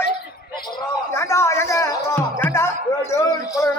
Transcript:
ஏண்டா எங்க ஏண்டா?